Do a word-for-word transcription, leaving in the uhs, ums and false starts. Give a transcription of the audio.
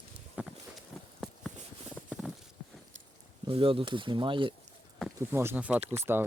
Ну, льоду тут немає. Тут можна фатку ставити.